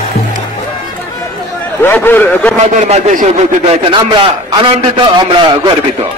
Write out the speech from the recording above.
অপর গোপাদের মাঝে এসে উপস্থিত হয়েছেন। আমরা আনন্দিত, আমরা গর্বিত।